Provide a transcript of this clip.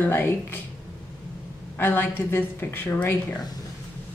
I liked this picture right here.